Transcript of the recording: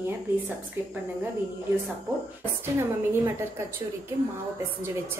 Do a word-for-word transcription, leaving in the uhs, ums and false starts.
Please subscribe பண்ணுங்கள். We need your support. First நம்ம mini matar கச்சோரிக்கு மாவு பிசைஞ்சு வச்சு.